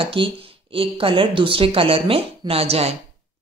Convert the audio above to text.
ताकि एक कलर दूसरे कलर में ना जाए।